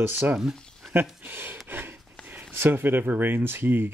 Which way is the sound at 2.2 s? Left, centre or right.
Right.